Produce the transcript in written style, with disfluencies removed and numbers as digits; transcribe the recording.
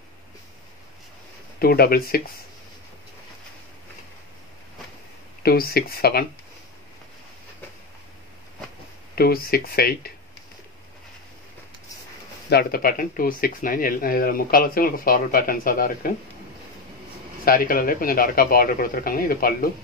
266, 267, 268. இது அடுத்த பேட்டர்ன் 269. இதில் முக்கால்வாசி உங்களுக்கு ஃப்ளாரல் பேட்டர்ன்ஸாக தான் இருக்குது. சாரி கலர்லேயே கொஞ்சம் டார்க்காக பார்டர் கொடுத்துருக்காங்க. இது பல்லு.